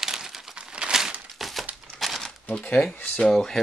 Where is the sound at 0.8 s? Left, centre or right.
Right.